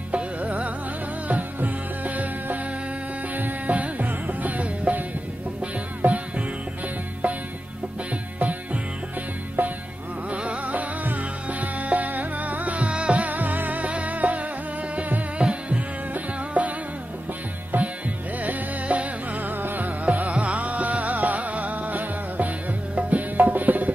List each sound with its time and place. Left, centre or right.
0.1 s music: right
8.4 s music: right
10.3 s music: right
17.7 s music: right